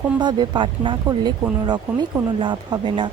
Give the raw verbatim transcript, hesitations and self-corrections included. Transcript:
রকমভাবে পাঠ না করলে কোনো রকমই কোনো লাভ হবে না।